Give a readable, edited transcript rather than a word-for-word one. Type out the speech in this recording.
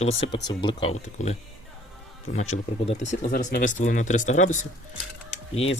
Сипатися в блекаути, коли почало пропадати світло. Зараз ми виставили на 300 градусів. І